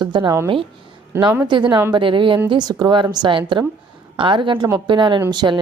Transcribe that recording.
శుద్ధ నవమి. నవమి తిథి నవంబర్ 28 శుక్రవారం సాయంత్రం 6:34.